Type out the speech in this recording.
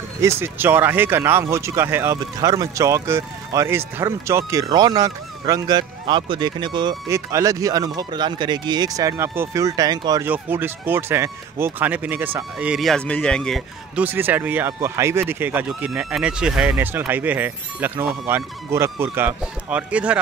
इस चौराहे का नाम हो चुका है अब धर्म चौक, और इस धर्म चौक की रौनक रंगत आपको देखने को एक अलग ही अनुभव प्रदान करेगी। एक साइड में आपको फ्यूल टैंक और जो फूड कोर्ट्स हैं वो खाने पीने के एरियाज़ मिल जाएंगे। दूसरी साइड में ये आपको हाईवे दिखेगा जो कि NH है, नेशनल हाईवे है लखनऊ गोरखपुर का। और इधर।